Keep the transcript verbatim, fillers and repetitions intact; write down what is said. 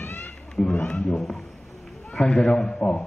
อยู่หลังโยม ท่านจะต้องออก